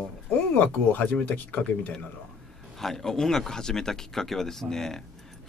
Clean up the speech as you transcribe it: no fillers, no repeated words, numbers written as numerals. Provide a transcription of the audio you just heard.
音楽を始めたきっかけみたいなのは？はい、音楽始めたきっかけはですね、